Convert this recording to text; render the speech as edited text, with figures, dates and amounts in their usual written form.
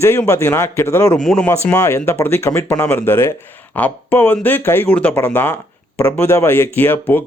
விஜயும் பார்த்தீங்கன்னா கிட்டத்தட்ட ஒரு 3 மாதமாக எந்த படத்தையும் கமிட் பண்ணாமல் இருந்தார். அப்போ வந்து கை கொடுத்த படம் தான் பிரபுதேவா இயக்கிய.